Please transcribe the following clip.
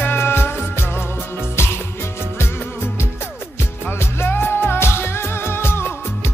Just promise to be true. I love you.